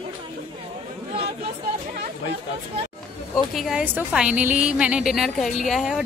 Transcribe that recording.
Okay guys, तो finally मैंने dinner कर लिया है और।